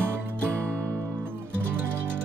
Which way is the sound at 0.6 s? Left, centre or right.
Right.